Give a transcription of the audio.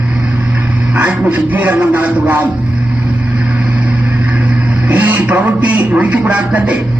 ആത്മശുദ്ധീകരണം നടത്തുക. ഈ പ്രവൃത്തി ഒഴിച്ചുകൂടാത്തല്ലേ?